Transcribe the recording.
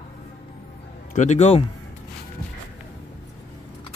Good to go.